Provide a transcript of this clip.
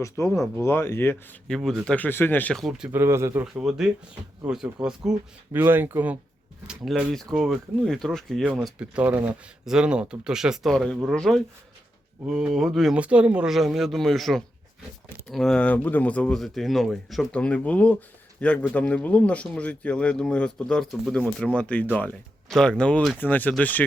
Безкоштовна була, є і буде. Так що сьогодні ще хлопці привезли трохи води, ось кваску біленького для військових. Ну і трошки є у нас підтарене зерно. Тобто ще старий врожай. Годуємо старим урожаєм. Я думаю, що будемо завозити і новий. Щоб там не було, як би там не було в нашому житті, але я думаю, господарство будемо тримати і далі. Так, на вулиці наче дощик.